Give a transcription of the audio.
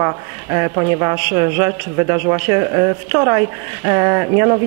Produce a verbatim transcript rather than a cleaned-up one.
ponieważ rzecz wydarzyła się wczoraj. Mianowicie